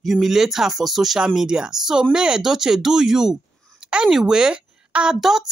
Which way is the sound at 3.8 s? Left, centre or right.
Centre.